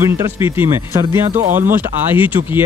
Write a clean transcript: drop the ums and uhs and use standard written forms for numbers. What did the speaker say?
Winter Spiti में। सर्दियां तो ऑलमोस्ट आ ही चुकी है।